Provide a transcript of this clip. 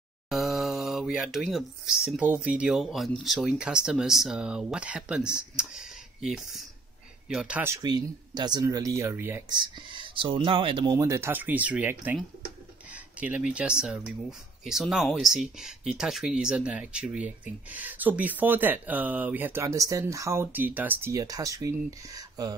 We are doing a simple video on showing customers what happens if your touchscreen doesn't really react. So now at the moment the touchscreen is reacting. Okay, let me just remove. Okay, so now you see the touchscreen isn't actually reacting. So before that, we have to understand how does the touchscreen